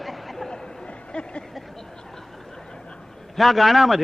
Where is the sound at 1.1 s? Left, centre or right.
Left.